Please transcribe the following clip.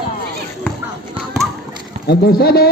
Number 7.